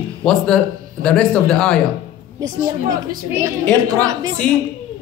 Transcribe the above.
What's the rest of the ayah? باسم ربك. اقرأ. See.